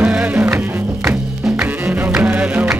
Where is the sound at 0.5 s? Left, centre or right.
Right.